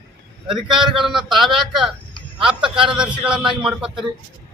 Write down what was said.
ಅಧಿಕಾರಿಗಳನ್ನ ತಾವ್ಯಾಕ ಆಪ್ತ ಕಾರ್ಯದರ್ಶಿಗಳನ್ನಾಗಿ ಮಾಡ್ಕೋತೀರಿ?